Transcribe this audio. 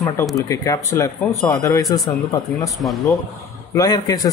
மட்டும் உங்களுக்கு கேப்ஸில் இருக்கும். ஸோ அதர்வைசஸ் வந்து பார்த்தீங்கன்னா சும்மா லோயர் கேசஸ்.